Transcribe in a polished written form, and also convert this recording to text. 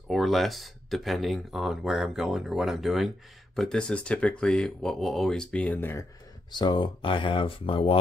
or less, depending on where I'm going or what I'm doing. But this is typically what will always be in there. So I have my wallet.